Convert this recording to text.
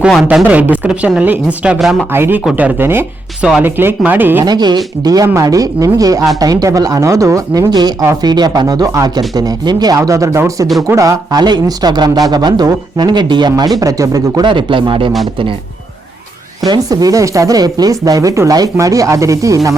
ಅಂತಂದ್ರೆ ಡಿಸ್ಕ್ರಿಪ್ಷನ್ ನಲ್ಲಿ Instagram ID ಕೊಟ್ಟಿರ್ತೇನೆ. So ಅಲ್ಲಿ ಕ್ಲಿಕ್ ಮಾಡಿ ನನಗೆ DM ಮಾಡಿ. ನಿಮಗೆ ಆ ಟೈಮ್ ಟೇಬಲ್ ಅನ್ನೋದು, ನಿಮಗೆ ಆ PDF ಅನ್ನೋದು ಹಾಕಿರ್ತೇನೆ. ನಿಮಗೆ ಯಾವ್ದಾದ್ರು ಡೌಟ್ಸ್ ಇದ್ರು ಕೂಡ ಅಲ್ಲೇ ಇನ್ಸ್ಟಾಗ್ರಾಮ್ದಾಗ ಬಂದು ನನಗೆ DM ಮಾಡಿ. ಪ್ರತಿಯೊಬ್ಬರಿಗೂ ಕೂಡ ರಿಪ್ಲೈ ಮಾಡೇ ಮಾಡ್ತೇನೆ. ಫ್ರೆಂಡ್ಸ್, ವಿಡಿಯೋ ಇಷ್ಟ ಆದರೆ ಪ್ಲೀಸ್ ದಯವಿಟ್ಟು ಲೈಕ್ ಮಾಡಿ. ಅದೇ ರೀತಿ ನಮ್ಮ